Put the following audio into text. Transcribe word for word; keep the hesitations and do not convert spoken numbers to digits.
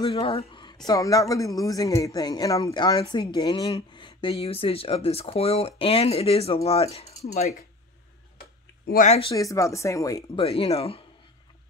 The jar. So I'm not really losing anything, and I'm honestly gaining the usage of this coil, and it is a lot like, well, actually it's about the same weight, but you know,